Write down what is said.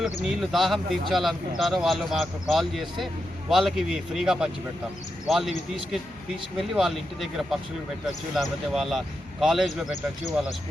నీళ్లు దాహం తీర్చాలనుకుంటారో వాళ్ళు మాకు కాల్ చేస్తే వాళ్ళకి ఇవి ఫ్రీగా పంచిపెడతాం. వాళ్ళు ఇవి తీసుకువెళ్ళి వాళ్ళ ఇంటి దగ్గర పక్షులకు పెట్టవచ్చు, లేకపోతే వాళ్ళ కాలేజ్లో పెట్టవచ్చు, వాళ్ళ స్కూల్.